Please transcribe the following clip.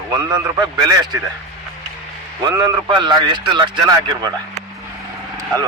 ಒಂದೊಂದು ರೂಪಾಯಿ ಬೆಲೆ ಎಷ್ಟಿದೆ? ಒಂದೊಂದು ರೂಪಾಯಿ ಎಷ್ಟು ಲಕ್ಷ ಜನ ಹಾಕಿರ್ಬೇಡ ಅಲ್ವಾ?